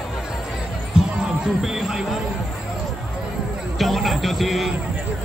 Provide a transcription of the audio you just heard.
Thov hawm tus peb hais mus, cov nam cov txiv.